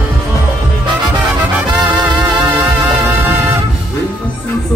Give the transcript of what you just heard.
(no speech)